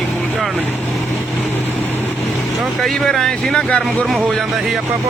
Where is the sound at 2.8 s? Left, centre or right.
Centre.